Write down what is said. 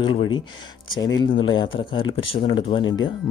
വഴി ചൈനയിൽ നിന്നുള്ള യാത്രക്കാരിൽ പരിശോധന നടത്തുവാൻ ഇന്ത്യ.